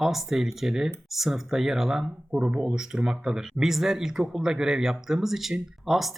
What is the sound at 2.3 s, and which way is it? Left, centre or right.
Speech, centre.